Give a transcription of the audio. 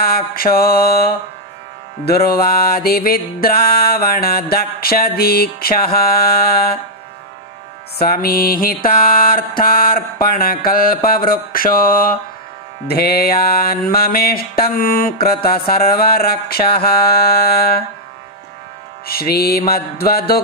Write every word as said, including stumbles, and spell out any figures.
क्षो दुर्वादिविद्रावणदक्षदीक्षः। समीहितार्थार्पणकल्पवृक्षो ध्येयान्ममेष्टं कृतसर्वरक्षः। श्रीमद्वदु।